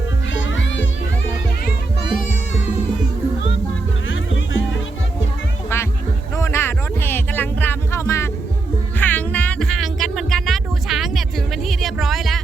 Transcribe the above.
ไปนู่นน่ะรถแห่กำลังรำเข้ามา ห่างนานห่างกันเหมือนกันนะดูช้างเนี่ยถึงเป็นที่เรียบร้อยแล้ว